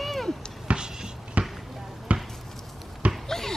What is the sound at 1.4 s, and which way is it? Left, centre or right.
Basketball bounce, right.